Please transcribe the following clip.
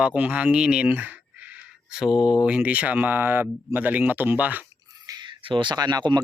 Akong hanginin, so hindi siya madaling matumba. So saka na ako.